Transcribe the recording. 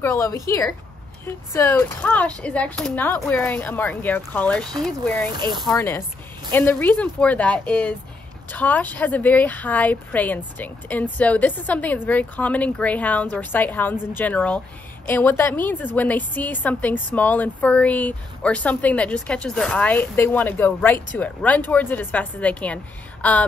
Girl over here. So Tosh is actually not wearing a martingale collar. She's wearing a harness. And the reason for that is Tosh has a very high prey instinct. And so this is something that's very common in greyhounds or sighthounds in general. And what that means is when they see something small and furry or something that just catches their eye, they want to go right to it, run towards it as fast as they can.